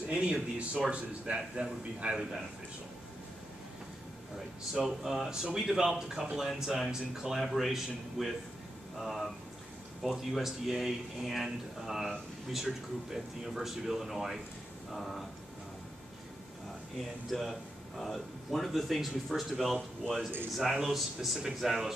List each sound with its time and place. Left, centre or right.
0.1 s speech: centre
4.8 s a man's voice: centre
17.3 s a man's voice: centre